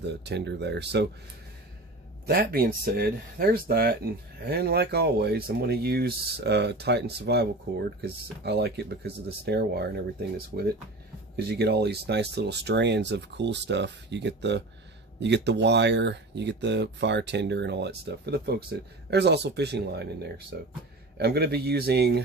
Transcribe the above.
The tinder there. So that being said, there's that, and like always, I'm going to use Titan Survival Cord because I like it because of the snare wire and everything that's with it. Because you get all these nice little strands of cool stuff. You get the wire, you get the fire tinder and all that stuff for the folks that, there's also fishing line in there. So I'm going to be using